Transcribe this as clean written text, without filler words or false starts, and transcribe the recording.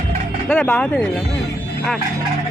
দাদা বাহাতে নিলাম। হ্যাঁ, আচ্ছা।